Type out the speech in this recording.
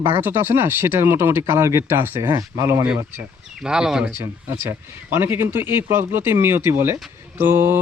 বাগাতোতা আছে না, সেটার মোটামুটি কালার গেটটা আছে। হ্যাঁ, ভালো মানের বাচ্চা, ভালো মানের। পাচ্ছেন। আচ্ছা, অনেকে কিন্তু এই ক্রসগুলোতে মিয়তি বলে, তো।